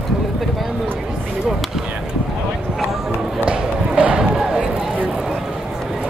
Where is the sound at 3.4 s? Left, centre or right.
Right.